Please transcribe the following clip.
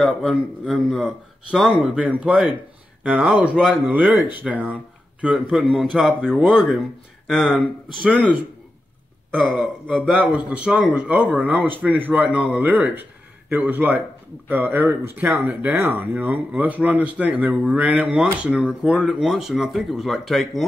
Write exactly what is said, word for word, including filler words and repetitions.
Up when, when the song was being played, and I was writing the lyrics down to it and putting them on top of the organ. And as soon as uh, that was the song was over and I was finished writing all the lyrics, it was like uh, Eric was counting it down, you know, let's run this thing. And then we ran it once and then recorded it once, and I think it was like take one.